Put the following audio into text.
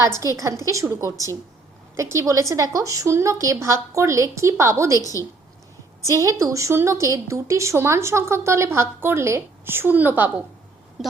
আজকে এখান থেকে শুরু করছি। তা কি বলেছে দেখো, শূন্যকে ভাগ করলে কি পাবো দেখি। যেহেতু শূন্যকে দুটি সমান সংখ্যক দলে ভাগ করলে শূন্য পাবো।